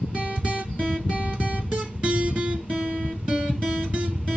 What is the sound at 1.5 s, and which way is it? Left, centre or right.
Guitar, right.